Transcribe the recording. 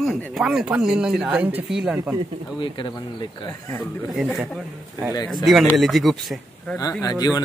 ಪನ್ ಪನ್ ನಿನ್ನ ಎಂಚ ಫೀಲ್ ಅನ್ ಪನ್. ಅವು ಈ ಕಡೆ ಬಂದ ಲೆಕ್ಕ. ಎಂಚ ಜೀವನದಲ್ಲಿ ಜಿಗುಪ್ಸೆ? ಜೀವನ.